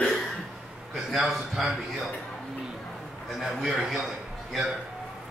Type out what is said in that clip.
Because now is the time to heal. And that we are healing together.